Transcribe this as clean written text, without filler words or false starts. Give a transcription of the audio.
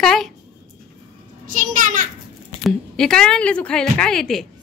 काय? शेंगदाणा. हे काय आणले तू खायला? काय येते?